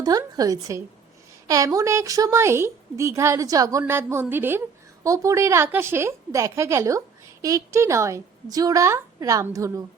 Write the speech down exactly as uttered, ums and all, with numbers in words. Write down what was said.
হয়েছে। এমন এক সময়েই দীঘার জগন্নাথ মন্দিরের ওপরের আকাশে দেখা গেল একটি নয়, জোড়া রামধনু।